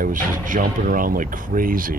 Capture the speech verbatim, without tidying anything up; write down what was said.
Was just jumping around like crazy.